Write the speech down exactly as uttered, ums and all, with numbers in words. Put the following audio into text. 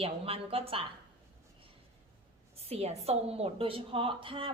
ดี๋ยวมันก็จะ เสียทรงหมดโดยเฉพาะถ้า